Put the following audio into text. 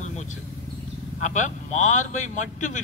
உள்மூச்சு. அப்ப மார்பை மட்டும்.